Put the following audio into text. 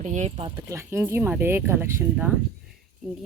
அப்படியே பார்த்துக்கலாம். இங்கேயும் அதே கலெக்ஷன் தான். இங்கேயும்.